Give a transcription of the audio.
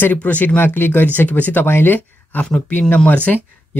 यसरी प्रोसिडमा क्लिक गरिसकेपछि तपाईँले आफ्नो पिन नम्बर चाहिँ।